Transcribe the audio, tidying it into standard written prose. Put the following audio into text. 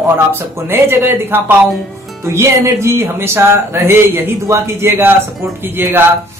और आप सबको नए जगह दिखा पाऊं। तो ये एनर्जी हमेशा रहे, यही दुआ कीजिएगा, सपोर्ट कीजिएगा।